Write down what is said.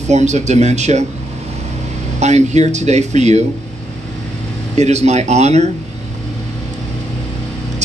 Forms of dementia. I am here today for you. It is my honor.